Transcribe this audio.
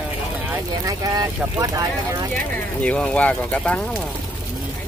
Về nay cá sụp quá trời. Nhiều hơn qua còn cả tấn mà.